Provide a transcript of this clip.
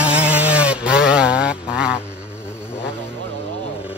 Oh là là là là.